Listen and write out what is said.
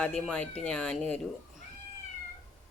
ആദ്യമായിട്ട് ഞാനൊരു